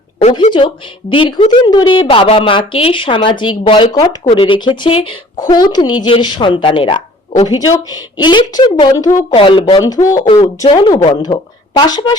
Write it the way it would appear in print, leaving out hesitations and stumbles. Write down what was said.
অভিযোগ, দীর্ঘদিন ধরে বাবা মাকে সামাজিক বয়কট করে রেখেছে খোদ নিজের সন্তানেরা। অভিযোগ, ইলেকট্রিক বন্ধ, কল বন্ধ ও জলও বন্ধ। পাশাপাশি।